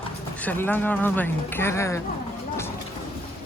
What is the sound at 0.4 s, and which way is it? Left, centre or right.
Speech, centre.